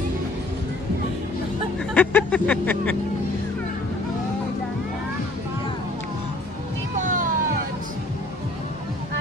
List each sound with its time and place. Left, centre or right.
2.0 s speech: centre
7.0 s vehicle: right